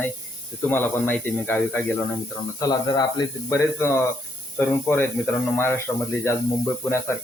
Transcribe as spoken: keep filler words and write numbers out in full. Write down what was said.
नाही, ते तुम्हाला पण माहिती आहे मी गावी का गेलो नाही मित्रांनो. चला, जर आपले बरेच अं, तरुण पोर आहेत मित्रांनो महाराष्ट्रामधले, जे आज मुंबई पुण्यासारखे.